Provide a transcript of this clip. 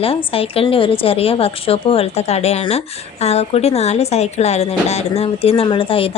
സൈക്കിളിന്റെ ഒരു ചെറിയ വർക്ക്ഷോപ്പ് പോലത്തെ കടയാണ്. ആകെക്കൂടി 4 സൈക്കിളായിരുന്നു ഉണ്ടായിരുന്നത്. നമ്മൾ.